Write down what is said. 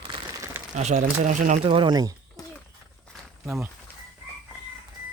আসো, আরামসে আরামসে নামতে পারো নেই, নামো।